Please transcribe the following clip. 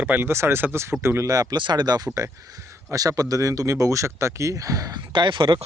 पाहिलं तर 7.5च फूट ठेवलेलं आहे, आपलं 10.5 फूट आहे. अशा पद्धतीने तुम्ही बघू शकता की काय फरक.